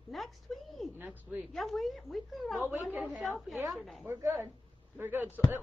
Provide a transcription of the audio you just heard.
Next week. Next week. Yeah, we cleared out one whole shelf yesterday. Yeah, we're good. We're good. So it